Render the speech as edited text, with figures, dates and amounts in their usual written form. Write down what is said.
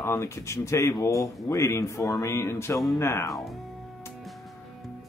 On the kitchen table waiting for me until now.